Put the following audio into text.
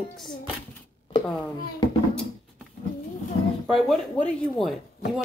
Right, what do you want? You want